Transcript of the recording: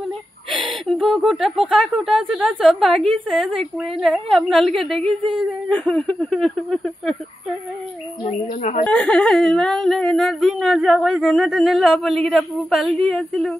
খুটা, পকা খুটা চুটা চব ভাগিছে, একোৱেই নাই। আপোনালোকে দেখিছে, ইমান দিন হাজিৰা কৰি যেনে তেনে ল'ৰা পোৱালিকেইটা পোহপাল দি আছিলোঁ।